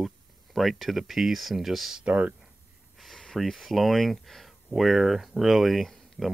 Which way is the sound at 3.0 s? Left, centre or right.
Centre.